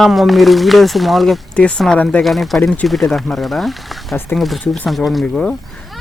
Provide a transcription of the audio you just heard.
మీరు వీడియోస్ మామూలుగా తీస్తున్నారు అంతేగాని పడింది చూపించలేదు అంటున్నారు కదా, ఖచ్చితంగా ఇప్పుడు చూపిస్తాను చూడండి మీకు.